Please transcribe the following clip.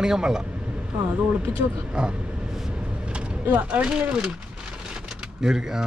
കാണിക്കാൻ പാടില്ല. ആ, അത് ഒളിപ്പിച്ചു വെക്കാം. ആ. ഇല്ല, ഏട്ടനൊരു പിടി. നീ ഒരു.